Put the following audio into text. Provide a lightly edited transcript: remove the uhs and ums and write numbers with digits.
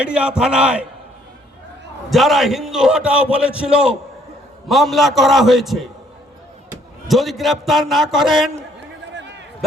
গেড়িয়া থানায় যারা হিন্দু হটাও বলেছিল মামলা করা হয়েছে। যদি গ্রেপ্তার না করেন।